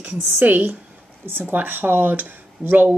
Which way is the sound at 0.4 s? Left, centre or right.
Right.